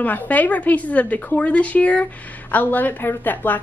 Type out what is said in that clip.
Of my favorite pieces of decor this year. I love it paired with that black